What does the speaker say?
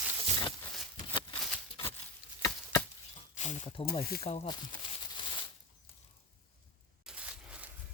เอาแล้วก็ถมไว้คือเก่าครับ